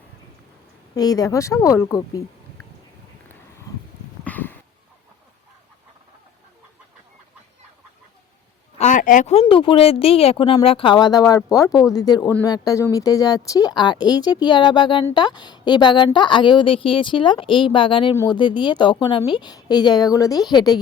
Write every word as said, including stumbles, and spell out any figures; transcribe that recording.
এই দেখো সব ওলকপি। আর এখন দুপুরের দিক, এখন আমরা খাওয়া দাওয়ার পর বৌদিদের অন্য একটা জমিতে যাচ্ছি। আর এই যে পেয়ারা বাগানটা, এই বাগানটা আগেও দেখিয়েছিলাম। এই বাগানের মধ্যে দিয়ে তখন আমি এই জায়গাগুলো দিয়ে হেঁটে।